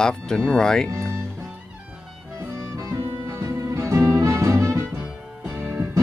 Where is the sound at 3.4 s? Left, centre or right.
Right.